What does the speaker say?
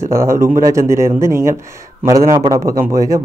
அதாவது உடும்பிராய் சந்தியிலிருந்து நீங்கள் மருதனார்மடம் பக்கம் போய்க்க.